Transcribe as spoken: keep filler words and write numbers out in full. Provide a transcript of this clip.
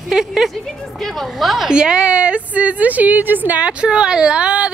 She can just give a look. Yes, isn't she just natural? I love